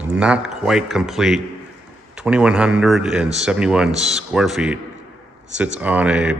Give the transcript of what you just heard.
Not quite complete. 2,171 square feet. Sits on a